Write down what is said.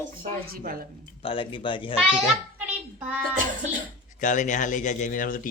ભાજી પાલકની. પાલકની ભાજી હરખી કર. પાલકની ભાજી. કાલે નેહા લઈ જાય જમીન તો.